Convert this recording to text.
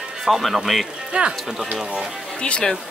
Valt mij nog mee. Ja. €20. Die is leuk.